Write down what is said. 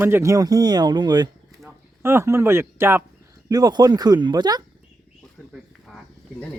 มันอยากเหี่ยวๆ ลุงเอ้ย เนาะ เออ มันบ่อยากจับ หรือว่าคนขึ้นบ่จัก คนขึ้นไปหากินได้นี่